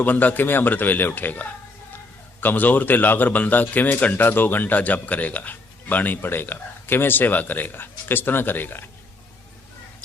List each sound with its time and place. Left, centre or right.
0.0 s a man's voice: left